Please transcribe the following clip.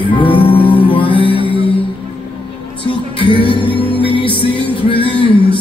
รู้ไว้ ทุกคืนยังมีเสียงเพลง